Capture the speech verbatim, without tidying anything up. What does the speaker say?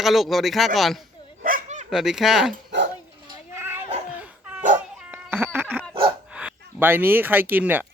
ก็ลูกสวัสดีค่ะก่อน สวัสดีค่ะ ใบนี้ใครกินเนี่ย